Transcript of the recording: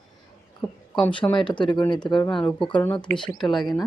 খুব কম সময় এটা তৈরি করে নিতে পারবেন, আর উপকরণও তো বেশি একটা লাগে না।